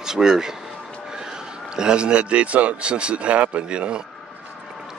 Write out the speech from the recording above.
It's weird. It hasn't had dates on it since it happened, you know.